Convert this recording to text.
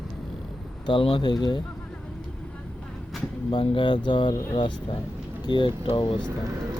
তালমা থেকে বাঙ্গা যাওয়ার রাস্তা কি একটা অবস্থা।